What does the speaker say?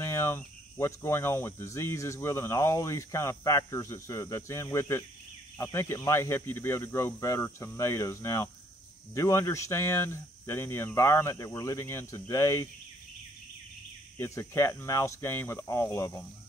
Them, what's going on with diseases with them, and all these kind of factors that's in with it, I think it might help you to be able to grow better tomatoes. Now, do understand that in the environment that we're living in today, it's a cat and mouse game with all of them.